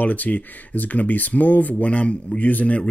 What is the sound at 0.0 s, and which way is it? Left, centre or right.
Speech, left.